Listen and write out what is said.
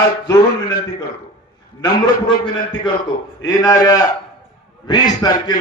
जोडून विनंती करतो, नम्रपूर्वक विनंती करतो, येणाऱ्या 20 तारखेला.